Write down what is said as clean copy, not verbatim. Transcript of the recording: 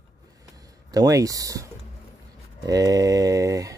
Então é isso.